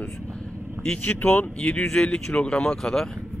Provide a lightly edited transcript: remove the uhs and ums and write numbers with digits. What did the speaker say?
2 ton 750 kilograma kadar.